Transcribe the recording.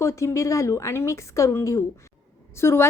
कोथिंबीर घालू आणि मिक्स करून घेऊ. सुरुवात.